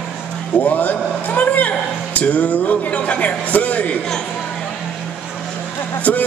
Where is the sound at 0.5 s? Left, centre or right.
Left.